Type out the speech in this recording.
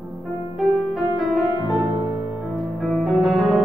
(no speech)